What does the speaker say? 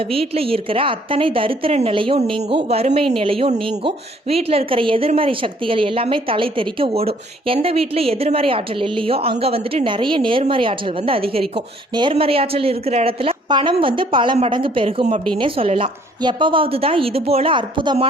வீட்டில் இருக்கிற அத்தனை தரித்திர நிலையும் நீங்கும், வறுமை நிலையும் நீங்கும். வீட்டில் இருக்கிற எதிர்மறை சக்திகள் எல்லாமே தலை தெறிக்க ஓடும். எந்த வீட்டில் எதிர்மறை ஆற்றல் இல்லையோ அங்கே வந்துட்டு நிறைய நேர்மறை ஆற்றல் வந்து அதிகரிக்கும். நேர்மறை ஆற்றல் இருக்கிற இடத்துல பணம் வந்து பல மடங்கு பெருகும் அப்படின்னே சொல்லலாம். எப்பவாவது தான் இது போல அற்புதமான